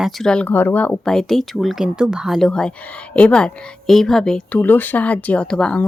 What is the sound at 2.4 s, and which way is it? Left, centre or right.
Speech, centre.